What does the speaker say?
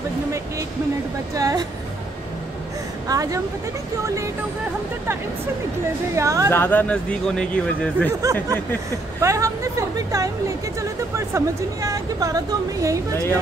बजने में 1 मिनट बचा है। आज हम पता नहीं क्यों लेट हो गए, हम तो टाइम से निकले थे यार, ज्यादा नजदीक होने की वजह से। पर हमने फिर भी टाइम लेके चले थे, पर समझ नहीं आया कि 12 तो हमें यहीं बज गए।